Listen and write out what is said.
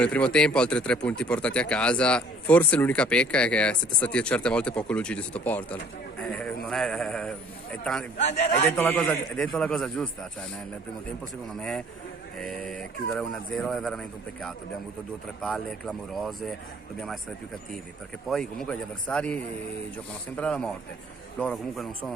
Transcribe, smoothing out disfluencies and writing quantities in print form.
Nel primo tempo altri tre punti portati a casa, forse l'unica pecca è che siete stati certe volte poco lucidi sotto porta. Non è, hai detto la cosa giusta, cioè nel primo tempo secondo me chiudere 1-0 è veramente un peccato, abbiamo avuto due o tre palle clamorose, dobbiamo essere più cattivi, perché poi comunque gli avversari giocano sempre alla morte, loro comunque non sono